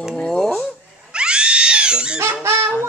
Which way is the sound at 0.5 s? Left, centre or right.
Centre.